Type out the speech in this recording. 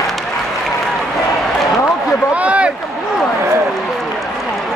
Don't give up the freaking blue line so easy.